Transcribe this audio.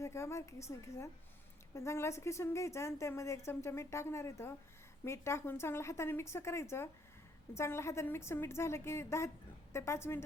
किंवा बारकी किसणी खिसा, पण चांगलं असं खिसून घ्यायचं आणि त्यामध्ये एक चमचा मीठ टाकणार आहे. तर मीठ टाकून चांगलं हाताने मिक्स करायचं. चांगलं हाताने मिक्स मीठ झालं की 10 ते 5 मिनटं.